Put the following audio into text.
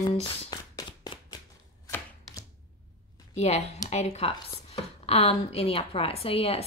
yeah, Eight of Cups in the upright. So yeah,